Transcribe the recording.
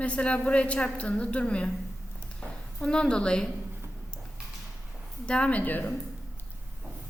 Mesela buraya çarptığında durmuyor. Ondan dolayı devam ediyorum.